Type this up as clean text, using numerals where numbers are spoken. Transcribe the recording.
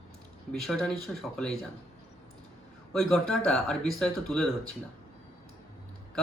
বিষয়টা নিশ্চয় সকলেই জানো। ওই ঘটনাটা আর বিস্তারিত তুলে ধরছি না।